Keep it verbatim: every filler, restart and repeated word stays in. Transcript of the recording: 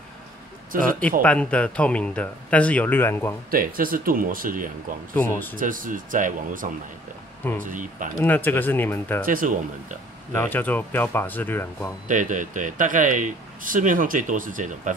这是呃，一般的透明的，但是有滤蓝光。对，这是镀膜式滤蓝光。镀膜式，这是在网络上买的。嗯，这是一般。那这个是你们的，这是我们的，然后叫做标靶式滤蓝光。对对对，大概市面上最多是这种百。